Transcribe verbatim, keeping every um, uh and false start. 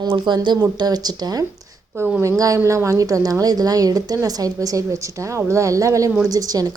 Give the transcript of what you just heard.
அவங்களுக்கு வந்து முட்டை வச்சுட்டேன். இப்போ இவங்க வெங்காயம்லாம் வாங்கிட்டு வந்தாங்களே, இதெல்லாம் எடுத்து நான் side by side வச்சுட்டேன். அவ்வளோதான், எல்லா வேலையும் முடிஞ்சிருச்சு எனக்கு.